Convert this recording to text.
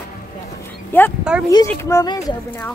Yep, our music moment is over now.